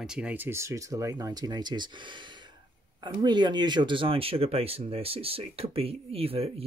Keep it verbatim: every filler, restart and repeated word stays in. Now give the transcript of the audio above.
nineteen eighties through to the late nineteen eighties. A really unusual design sugar basin this. It's, it could be either